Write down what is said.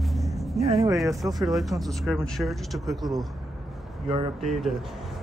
Yeah, anyway, feel free to like, comment, subscribe, and share. Just a quick little yard update.